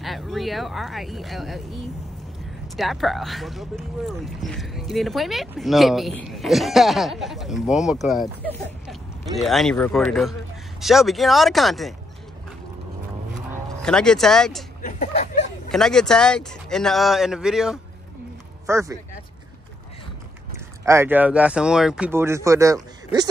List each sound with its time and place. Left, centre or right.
0.0 s speech: centre
13.8 s speech: centre
14.8 s a sound: centre
15.7 s speech: centre
20.5 s speech: centre